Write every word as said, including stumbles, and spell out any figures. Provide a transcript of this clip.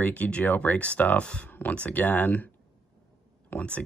Breaky jailbreak stuff once again, once again.